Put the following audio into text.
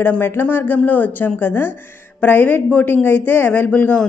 ఇక్కడ మెట్ల మార్గంలో వచ్చాం కదా, ప్రైవేట్ బోటింగ్ అయితే అవైలబుల్గా.